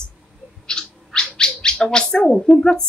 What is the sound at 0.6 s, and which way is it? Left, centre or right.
Owl, centre.